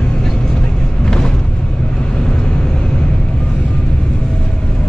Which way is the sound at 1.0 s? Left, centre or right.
Centre.